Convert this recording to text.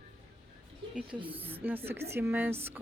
I tu na sekcję męską.